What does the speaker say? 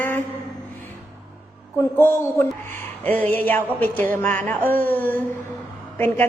คุณกุ้งคุณ ยายเยาก็ไปเจอมานะ เป็นกัน